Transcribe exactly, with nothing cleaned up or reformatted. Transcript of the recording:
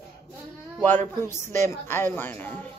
Waterproof Slim Eyeliner.